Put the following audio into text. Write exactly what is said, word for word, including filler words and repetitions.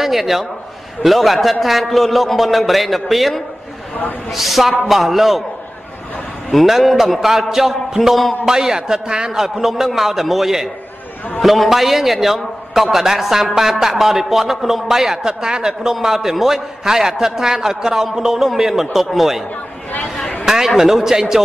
ញាតិញោម។ លោកអធិដ្ឋានខ្លួនលោកមុននឹងបរិនិព្វាន សពរបស់លោកនឹងតម្កល់ចុះភ្នំបី អធិដ្ឋានឲ្យភ្នំនឹងមកតែមួយឯង ភ្នំបីញាតិញោម កុកដៈសម្បាតបរិពតនោះ ភ្នំបី អធិដ្ឋានឲ្យភ្នំមកតែមួយ ហើយអធិដ្ឋានឲ្យក្រោមភ្នំនោះមានបន្ទប់មួយ អាចមនុស្សចេញចូល។